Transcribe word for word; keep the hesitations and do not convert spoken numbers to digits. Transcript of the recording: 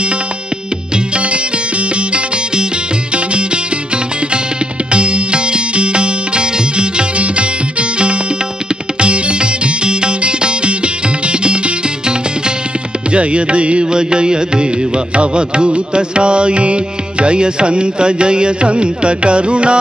ಜಯ ದೇವ ಜಯ ದೇವ ಅವಧೂತ ಸಾಯಿ, ಜಯ ಸಂತ ಜಯ ಸಂತ ಕರುಣಾ.